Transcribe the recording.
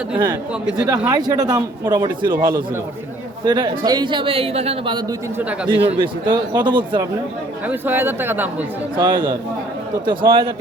হ্যাঁ, যেটা হাই সেটা দাম মোটামুটি ছিল, ভালো ছিল। তো এটা এই হিসাবে এই বাগানে বাজার 200-300 টাকা 200 বেশি। তো কত বলছেন আপনি? আমি 6000 টাকা দাম বলছি। 6000। তো 6000।